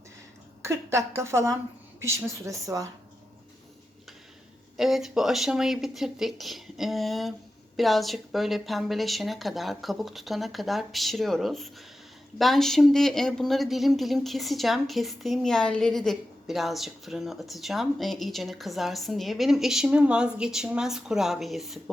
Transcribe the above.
40 dakika falan pişme süresi var. Evet, bu aşamayı bitirdik. Birazcık böyle pembeleşene kadar, kabuk tutana kadar pişiriyoruz. Ben şimdi bunları dilim dilim keseceğim. Kestiğim yerleri de birazcık fırına atacağım. İyicene kızarsın diye. Benim eşimin vazgeçilmez kurabiyesi bu.